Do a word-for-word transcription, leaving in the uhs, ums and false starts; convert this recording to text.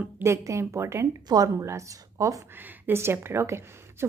देखते हैं important formulas of this chapter. Okay, so.